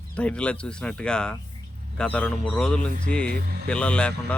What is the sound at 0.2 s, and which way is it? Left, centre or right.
Speech, centre.